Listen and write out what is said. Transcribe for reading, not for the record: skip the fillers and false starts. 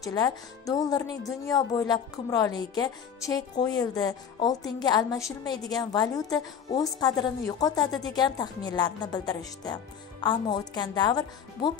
Dollarning dunyo bo'ylab hukmronligiga chek qo'yildi, oltinga almashilmaydigan valyuta o'z qadrini yo'qotadi degan taxminlarni bildirishdi. Ammo o'tgan davr bu.